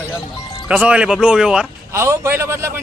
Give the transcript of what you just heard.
कसा व्हायले बबलू व्यवहार? अहो, बैला बदला.